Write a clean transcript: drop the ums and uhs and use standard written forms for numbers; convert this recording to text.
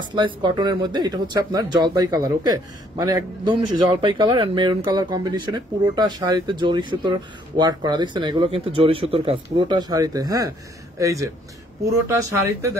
Slice কটনের মধ্যে। এটা হচ্ছে আপনার জলপাই কালার, ওকে, মানে একদম জলপাই colour and maroon colour কম্বিনেশনে পুরোটা শাড়িতে জরি সুতোর ওয়ার্ক করা। দেখছেন, এগুলো কিন্তু জরি সুতোর কাজ পুরোটা শাড়িতে। হ্যাঁ, এই যে পুরোটা শাড়িতে।